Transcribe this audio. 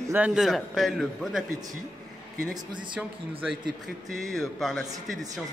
Qui s'appelle Bon Appétit, qui est une exposition qui nous a été prêtée par la Cité des Sciences.